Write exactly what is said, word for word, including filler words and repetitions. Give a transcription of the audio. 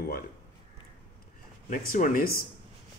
Value. Next one is.